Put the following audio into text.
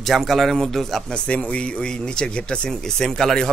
জাম কালারের মধ্যে আপনার সেম ওই নিচের ঘেরটা সেম কালারই হবে।